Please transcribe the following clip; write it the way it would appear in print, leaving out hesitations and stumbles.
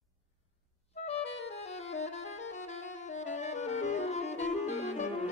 (no speech)